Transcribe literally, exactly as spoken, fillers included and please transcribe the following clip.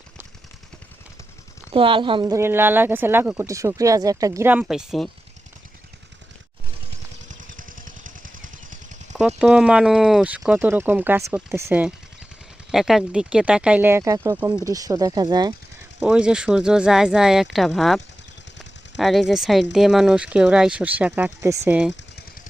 তো আলহামদুলিল্লাহ, আল্লাহর কাছে লাখো কোটি শুক্রিয়া যে একটা গ্রাম পাইছি। কত মানুষ কত রকম কাজ করতেছে, এক এক দিকে তাকাইলে এক এক রকম দৃশ্য দেখা যায়। ওই যে সূর্য যায় যায় একটা ভাব, আর এই যে সাইড দিয়ে মানুষ কেউ রাই সরষা কাটতেছে।